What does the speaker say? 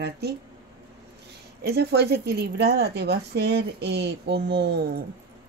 Ti. Esa fuerza equilibrada te va a hacer como